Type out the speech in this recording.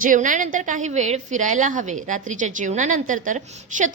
जेवणानंतर काही वेळ फिरायला हवे. रात्रीच्या जेवणानंतर तर.